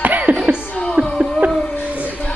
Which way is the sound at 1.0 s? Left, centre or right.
Right.